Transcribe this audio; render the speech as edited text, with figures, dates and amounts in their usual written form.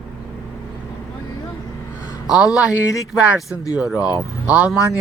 Allah iyilik versin diyorum. Almanya.